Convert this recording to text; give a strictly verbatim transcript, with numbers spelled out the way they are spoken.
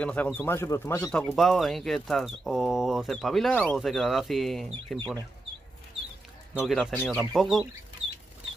Que no sea con su macho, pero su macho está ocupado, ahí que está, o se espabila o se quedará sin, sin poner. No quiere hacer nido tampoco.